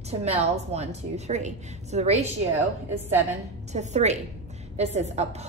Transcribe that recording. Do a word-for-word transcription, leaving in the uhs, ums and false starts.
To males one, two, three. So the ratio is seven to three. This is a